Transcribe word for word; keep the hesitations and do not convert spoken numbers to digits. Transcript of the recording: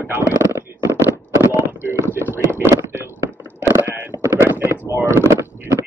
Langkawi, which is a lot of food, it's repeat still. And then rest day tomorrow is